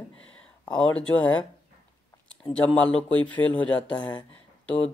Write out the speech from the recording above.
और जो है जब मान लो कोई फेल हो जाता है तो।